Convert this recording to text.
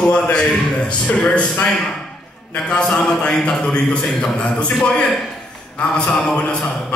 Dahil first time, nagkasama tayong tatlo rito sa entablado. Si Boyet, nakakasama ko na sa